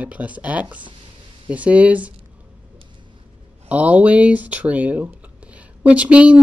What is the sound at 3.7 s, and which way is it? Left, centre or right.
Speech, centre.